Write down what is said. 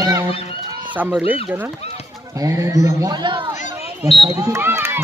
Summer League, ganun. Kaya na Bumangga. Last 5 to shoot.